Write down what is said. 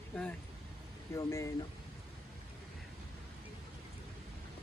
Più o meno.